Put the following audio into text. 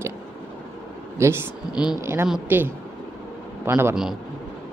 Guys. എന്നാ മുത്തേ Panda പറഞ്ഞു.